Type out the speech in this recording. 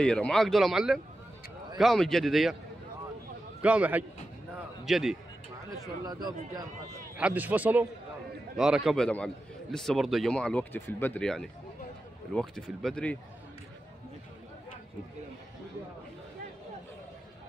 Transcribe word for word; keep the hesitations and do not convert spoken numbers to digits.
معاك دول يا معلم؟ كام الجدي دي؟ كام يا حج؟ جدي. معلش والله دوب جام. حدش فصله؟ نارك أبيض يا معلم. لسه برضه يا جماعة الوقت في البدري، يعني الوقت في البدري.